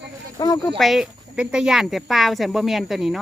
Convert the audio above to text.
ก็เขาคือไปเป็นตะย่านแต่ป่าว่าซั่นบ่แม่นตัวนี้เนาะ